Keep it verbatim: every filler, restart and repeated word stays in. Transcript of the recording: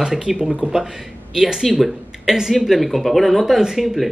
Más equipo, mi compa. Y así, güey. Es simple, mi compa. Bueno, no tan simple.